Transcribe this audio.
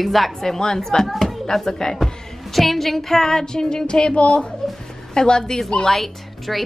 Exact same ones, but that's okay. Changing pad, changing table. I love these light